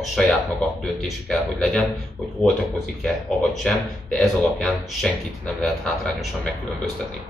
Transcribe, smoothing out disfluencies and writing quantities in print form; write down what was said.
A saját maga döntése kell, hogy legyen, hogy oltakozik-e, avagy sem, de ez alapján senkit nem lehet hátrányosan megkülönböztetni.